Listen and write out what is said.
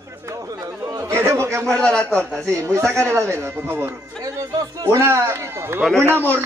Queremos que muerda la torta, sí. Muy, sácale las velas, por favor. Una mordida.